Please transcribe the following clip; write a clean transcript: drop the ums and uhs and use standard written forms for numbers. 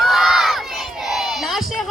Наше.